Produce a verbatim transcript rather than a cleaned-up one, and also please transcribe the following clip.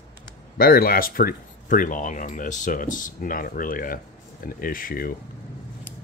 Battery lasts pretty pretty long on this, so it's not really a an issue.